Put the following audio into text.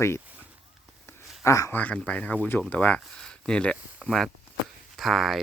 ษตร อ่ะว่ากันไปนะครับคุณผู้ชมแต่ว่านี่แหละมา ถ่าย